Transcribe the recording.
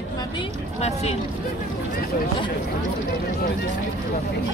Mami, machine.